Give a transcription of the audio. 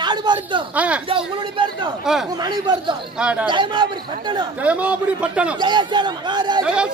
நாடு பார்த்தோம், உங்களுடைய பேர் தான், உங்க மனைவி பார்த்தோம். ஜெயமாபுரி பட்டணம். ஜெயமாபுரி பட்டணம். ஜெயசேன மகாராஜா.